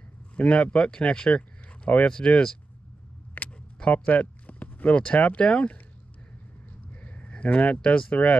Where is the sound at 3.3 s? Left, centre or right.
Left.